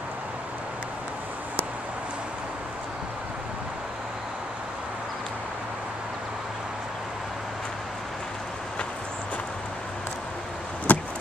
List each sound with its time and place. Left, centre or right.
10.9 s vehicle: left